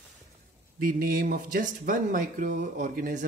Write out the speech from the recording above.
The name of just one microorganism.